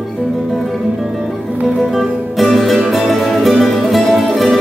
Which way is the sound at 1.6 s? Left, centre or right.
Centre.